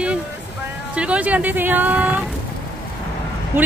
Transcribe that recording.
즐거운 시간 되세요. 우리.